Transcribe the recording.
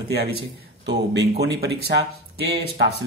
આવી છે. તો બેંકોની પરીક્ષા કે સ્ટાફ